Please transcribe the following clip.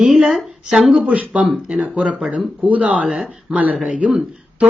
நீல சங்கு புஷ்பம் என கூறப்படும் கூதாள மலர்களையும்,